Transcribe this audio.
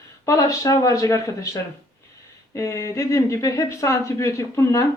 Bal aşağı varacak arkadaşlarım. Dediğim gibi hepsi antibiyotik bundan.